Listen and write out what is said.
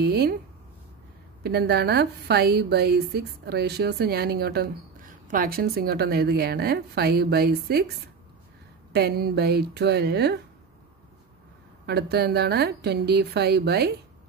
പിന്നെന്താണ്? 5/6. റേഷ്യോസ് ഞാൻ ഇങ്ങോട്ട്, ഫ്രാക്ഷൻസ് ഇങ്ങോട്ടൊന്ന് എഴുതുകയാണ്. 5/6, 10/12. അടുത്ത എന്താണ്? 25 ബൈ.